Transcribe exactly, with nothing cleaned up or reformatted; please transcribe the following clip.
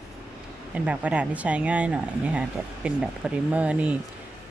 เป็นแบบกระดาษที่ใช้ง่ายหน่อยนี่ค่ะแต่เป็นแบบโพลิเมอร์นี่